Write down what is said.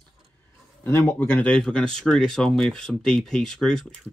And then what we're going to do is we're going to screw this on with some DP screws, which we've